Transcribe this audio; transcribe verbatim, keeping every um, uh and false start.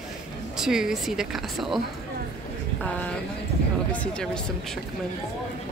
To see the castle. Um, obviously there is some Trickman.